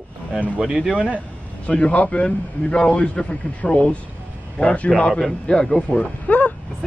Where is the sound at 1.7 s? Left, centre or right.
Left.